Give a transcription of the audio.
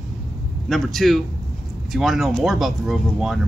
Number two, if you want to know more about the Rover 1 or